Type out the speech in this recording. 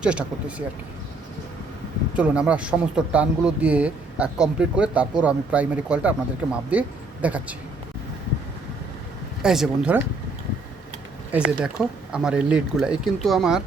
চেষ্টা করতেছি আর কি। চলুন আমরা সমস্ত টানগুলো দিয়ে কমপ্লিট করে তারপর আমি প্রাইমারি কয়েলটা আপনাদেরকে মাপ দিয়ে দেখাচ্ছি। এই যে বন্ধুরা, এই যে দেখো আমার এই লিডগুলো, এই কিন্তু আমার।